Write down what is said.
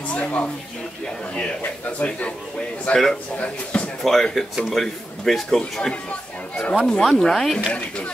Step off. Yeah. That's what he did. Hit it. Probably hit somebody, base coach. It's 1-1, right?